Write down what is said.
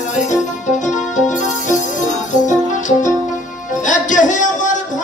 একে আমার।